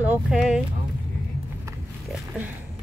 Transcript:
Okay. Okay.